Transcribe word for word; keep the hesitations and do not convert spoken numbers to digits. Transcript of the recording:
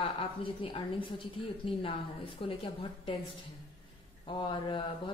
आपने जितनी अर्निंग सोची थी उतनी ना हो, इसको लेके आप बहुत टेंस्ड हैं और बहुत।